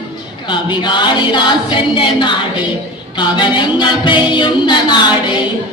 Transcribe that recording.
കവികാളിദാസന്റെ നാട്, കവനങ്ങൾ പെയ്യുന്ന നാട്.